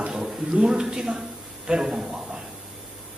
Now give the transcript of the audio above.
L'ultima per una nuova.